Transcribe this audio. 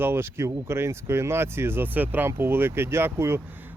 Залишків української нації. За це Трампу велике дякую.